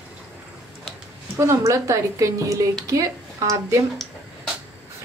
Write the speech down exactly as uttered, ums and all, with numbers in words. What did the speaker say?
ഇപ്പോൾ നമ്മൾ തരിക്കഞ്ഞിയിലേക്ക് ആദ്യം